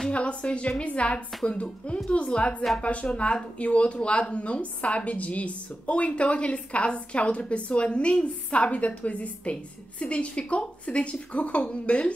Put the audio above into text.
De relações de amizades, quando um dos lados é apaixonado e o outro lado não sabe disso. Ou então aqueles casos que a outra pessoa nem sabe da tua existência. Se identificou? Se identificou com algum deles?